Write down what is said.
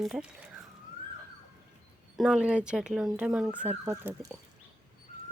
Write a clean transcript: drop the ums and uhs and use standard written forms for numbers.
అంటే 4-5 చెట్లు ఉంటే మనకు సరిపోతుంది.